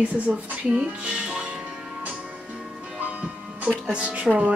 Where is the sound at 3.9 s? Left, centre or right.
Right.